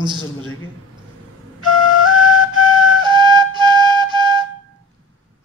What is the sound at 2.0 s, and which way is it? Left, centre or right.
Flute, right.